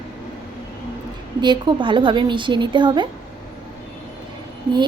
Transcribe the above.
দিয়ে খুব ভালোভাবে মিশিয়ে নিতে হবে। নিয়ে।